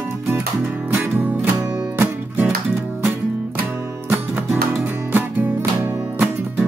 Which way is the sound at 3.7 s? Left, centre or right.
Right.